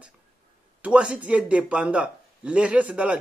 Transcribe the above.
Toi, si tu es dépendant, le reste dans la